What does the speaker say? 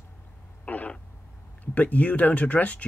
Mm-hmm. But you don't address